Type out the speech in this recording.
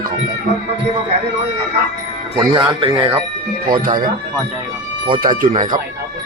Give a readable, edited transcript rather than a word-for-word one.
ของ ผลงานเป็นไงครับ พอใจไหม พอใจครับ พอใจจุดไหนครับ